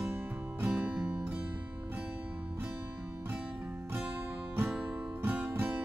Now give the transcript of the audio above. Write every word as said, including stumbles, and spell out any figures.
(no speech)